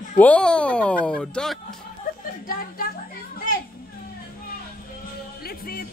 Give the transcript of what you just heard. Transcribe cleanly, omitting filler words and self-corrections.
Whoa, duck! Duck, duck is dead. Let's eat.